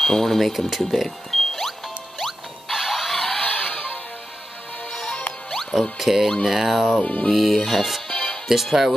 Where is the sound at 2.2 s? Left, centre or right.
Centre.